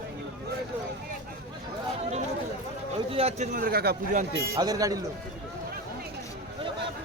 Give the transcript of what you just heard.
ওই তো যাচ্ছে তোমাদের কাকা পুজো আনতে, আগের গাড়ির লোক।